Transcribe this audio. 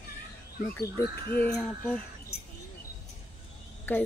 बाकी देखिए यहाँ पर।